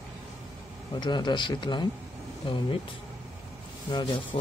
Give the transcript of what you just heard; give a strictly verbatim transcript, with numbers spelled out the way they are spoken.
I'll draw another straight line that will meet. Now they are four.